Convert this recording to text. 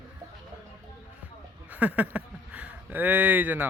এই যে নাও।